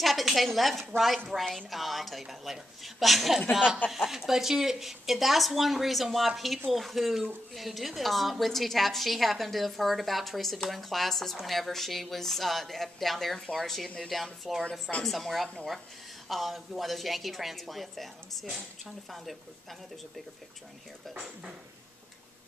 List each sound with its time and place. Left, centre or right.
0.0 s a woman's voice: centre
3.5 s chuckle: centre
3.9 s a woman's voice: centre
14.6 s a woman's voice: left
15.0 s a woman's voice: centre